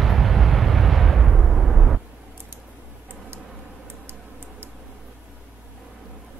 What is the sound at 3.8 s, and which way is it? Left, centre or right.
Tick-tock, right.